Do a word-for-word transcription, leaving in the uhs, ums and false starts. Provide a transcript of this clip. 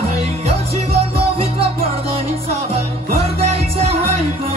यो जीवन म भित्र बढ्दैछ है, बढ्दैछ है।